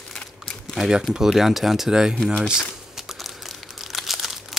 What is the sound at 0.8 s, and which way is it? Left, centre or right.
Speech, centre.